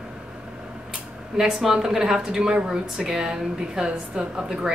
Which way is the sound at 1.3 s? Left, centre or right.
Centre.